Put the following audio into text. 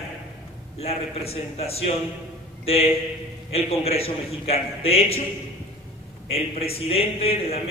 La representación del Congreso mexicano. De hecho, el presidente de la